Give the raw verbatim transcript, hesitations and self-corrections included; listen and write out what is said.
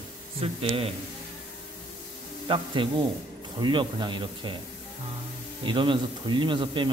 쓸 때 딱 대고 돌려. 그냥 이렇게 아, 이러면서 돌리면서 빼면.